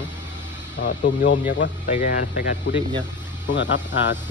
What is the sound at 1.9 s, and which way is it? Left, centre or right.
Speech, left.